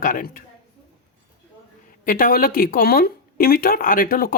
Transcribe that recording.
Current. এটা হলো কি কমন ইমিটার আর এটা হলো।